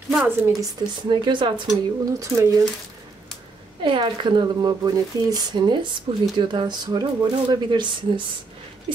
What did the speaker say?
Malzeme listesine göz atmayı unutmayın. Eğer kanalıma abone değilseniz bu videodan sonra abone olabilirsiniz.